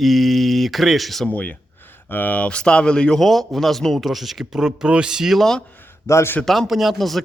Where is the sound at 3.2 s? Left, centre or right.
Centre.